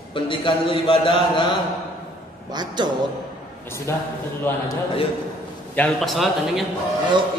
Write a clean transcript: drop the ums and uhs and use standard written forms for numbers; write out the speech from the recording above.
Pentingkan dulu ibadah, nah. Bacot. Ya sudah, kita duluan aja. Ayo. Jangan lupa sholat, anjing ya. Ayo.